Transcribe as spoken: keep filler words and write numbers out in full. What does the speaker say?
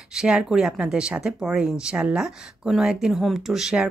Share করি আপনাদের সাথে পরে ইনশাল্লাহ কোনো একদিন home tour share.